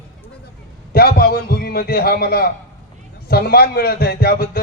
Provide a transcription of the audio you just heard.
त्या पावनभूमीमध्ये हा मला सन्मान मिळत आहे, त्याबद्दल.